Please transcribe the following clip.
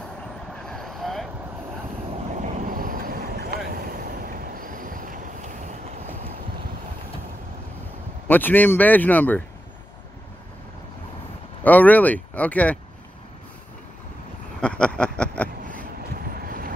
What's your name and badge number? Oh, really? Okay.